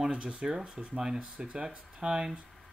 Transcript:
1 is just 0, so it's minus 6x times